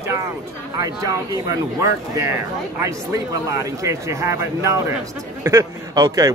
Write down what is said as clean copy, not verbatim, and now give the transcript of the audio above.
Don't. I don't even work there. I sleep a lot, in case you haven't noticed. Okay.